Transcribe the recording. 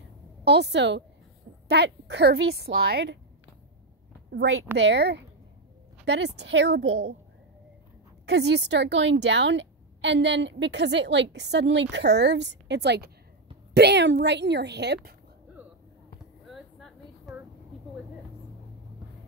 Also, that curvy slide right there, that is terrible. Because you start going down, and then because it like suddenly curves, it's like, bam, right in your hip. Ooh. Well, it's not made for people with hips.